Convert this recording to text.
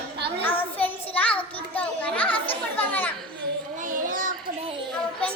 அவ ஃப்ரெண்ட்ஸ்லாம் அவ கிட்ட உட்கார ஆசைப்படுவாங்களாம். அவ.